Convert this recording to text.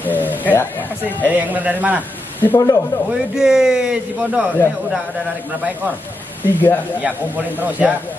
Ya. Makasih. Yang dari mana? Cipondoh. Widih, Cipondoh. Ya. Ini udah narik berapa ekor? 3. Ya, kumpulin terus ya.